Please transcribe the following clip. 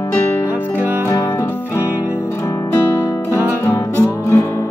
I've got a feeling I don't want.